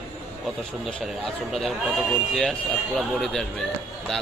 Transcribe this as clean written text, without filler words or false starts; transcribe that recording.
কত সুন্দর শাড়ি, আঁচলটা দেখেন কত গর্জিয়াস, আর পুরো বডিতে আসবে।